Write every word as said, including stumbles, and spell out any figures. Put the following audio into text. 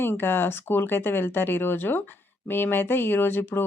ఇంకా స్కూల్కి అయితే వెళ్తారు ఈరోజు. మేమైతే ఈరోజు ఇప్పుడు.